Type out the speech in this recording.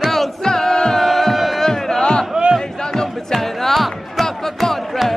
He's our number 10, Bradford.